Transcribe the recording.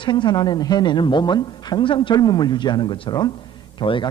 생산하는 해내는 몸은 항상 젊음을 유지하는 것처럼 교회가